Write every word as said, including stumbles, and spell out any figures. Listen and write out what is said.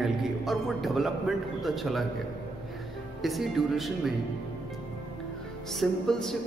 की, और वो डेवलपमेंट होता चला गया। इसी ड्यूरेशन में सिंपल से।